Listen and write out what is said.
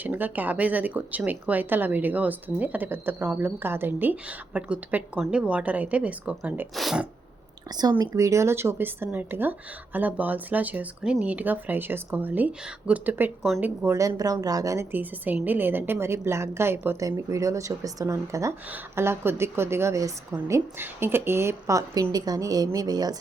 Cabbage అది కొంచెం ఎక్కువ అయితే అలా విడిగా వస్తుంది, అది పెద్ద ప్రాబ్లం కాదండి. బట్ గుర్తుపెట్టుకోండి, వాటర్ అయితే వేసుకోకండి. సో మీకు వీడియోలో చూపిస్తున్నట్టుగా అలా బాల్స్లా చేసుకుని నీట్గా ఫ్రై చేసుకోవాలి. గుర్తుపెట్టుకోండి, గోల్డెన్ బ్రౌన్ రాగానే తీసేసేయండి, లేదంటే మరీ బ్లాక్గా అయిపోతాయి. మీకు వీడియోలో చూపిస్తున్నాను కదా, అలా కొద్ది కొద్దిగా వేసుకోండి. ఇంకా ఏ పిండి కానీ ఏమీ వేయాల్సిన